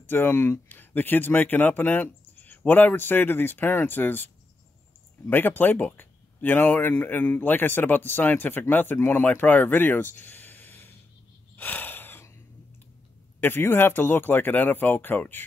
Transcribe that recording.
The kids making up and that. What I would say to these parents is make a playbook. You know, and like I said about the scientific method in one of my prior videos, if you have to look like an NFL coach